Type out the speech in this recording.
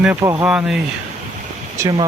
Непоганий. Чим.